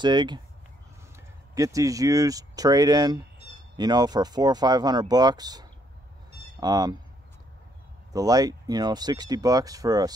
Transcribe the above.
Get these used, trade in, you know, for 400 or 500 bucks. The light, you know, 60 bucks for a